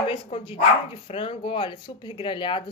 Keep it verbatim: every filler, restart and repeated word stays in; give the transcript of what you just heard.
Meu escondidinho de frango, olha, super grelhado.